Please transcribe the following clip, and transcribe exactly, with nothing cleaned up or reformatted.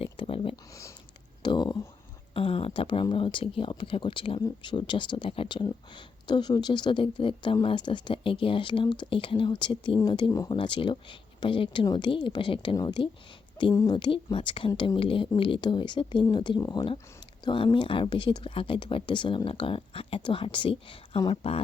দেখতে পারবেন। তো তারপর আমরা হচ্ছে গিয়ে অপেক্ষা করছিলাম সূর্যাস্ত দেখার জন্য। তো সূর্যাস্ত দেখতে দেখতে আমরা আস্তে আস্তে এগিয়ে আসলাম। তো এখানে হচ্ছে তিন নদীর মোহনা ছিল, এপাশে একটা নদী, এপাশে একটা নদী, তিন নদীর মাঝখানটা মিলে মিলিত হয়েছে তিন নদীর মোহনা। তো আমি আর বেশি দূর আগাইতে পারতেছিলাম না, কারণ এত হাঁটছি আমার পা।